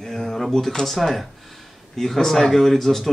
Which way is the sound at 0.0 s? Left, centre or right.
Centre.